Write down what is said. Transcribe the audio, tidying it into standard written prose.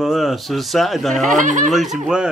So Saturday I'm losing work.